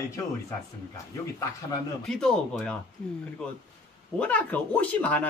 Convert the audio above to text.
겨울이지 않습니까? 여기 딱 하나 넣으면 비도 오고요. 그리고 워낙 그 옷이 많아.